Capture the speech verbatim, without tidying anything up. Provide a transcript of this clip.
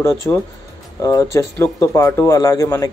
చూడొచ్చు, చెస్ట్ లుక్తో పాటు అలాగే మనకి.